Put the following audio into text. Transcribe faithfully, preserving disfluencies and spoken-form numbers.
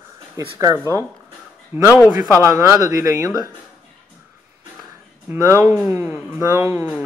Esse carvão. Não ouvi falar nada dele ainda. Não, não.